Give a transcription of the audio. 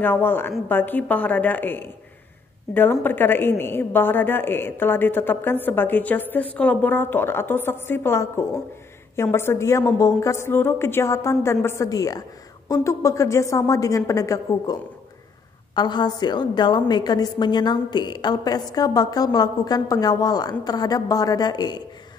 Pengawalan bagi Bharada E. Dalam perkara ini, Bharada E telah ditetapkan sebagai justice kolaborator atau saksi pelaku yang bersedia membongkar seluruh kejahatan dan bersedia untuk bekerja sama dengan penegak hukum. Alhasil, dalam mekanismenya nanti, LPSK bakal melakukan pengawalan terhadap Bharada E.